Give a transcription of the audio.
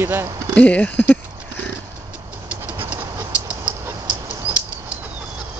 That. Yeah.